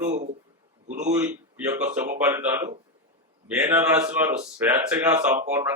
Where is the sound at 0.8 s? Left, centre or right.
Right.